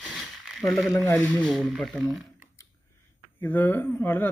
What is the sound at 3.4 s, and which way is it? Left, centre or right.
Speech, left.